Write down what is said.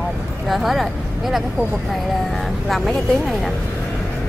Rồi hết rồi. Nghĩa là cái khu vực này là làm mấy cái tuyến này nè.